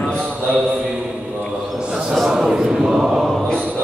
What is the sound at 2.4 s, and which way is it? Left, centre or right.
Chant, centre.